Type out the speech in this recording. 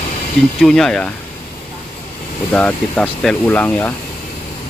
Cincunya ya. Udah kita setel ulang ya.